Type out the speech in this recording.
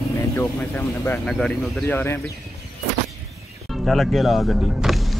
Main चौक में से हमने बैठना गाड़ी में, उधर जा रहे हैं अभी। चल अगे ला गड्डी।